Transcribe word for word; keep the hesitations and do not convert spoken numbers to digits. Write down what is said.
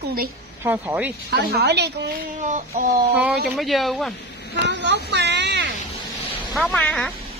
Con đi. Thôi khỏi đi. Thôi khỏi đi con. Ồ. Thôi trong nó dơ quá. Thôi gốc mà. Báo ma hả?